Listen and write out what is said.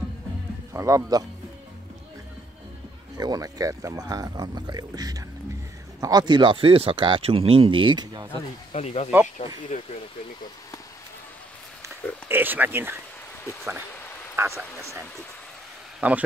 A labda. Jó nagy kertem a annak a jó Istennek. Na, Attila a főszakácsunk mindig. Alig az is, csak időkőnök, hogy mikor. És megint itt van az anyja szentit. Na most.